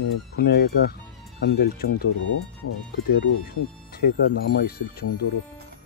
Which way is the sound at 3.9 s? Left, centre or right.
Left.